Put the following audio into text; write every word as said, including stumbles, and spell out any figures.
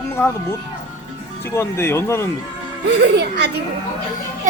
하나도 못 찍었는데 연서는 아직.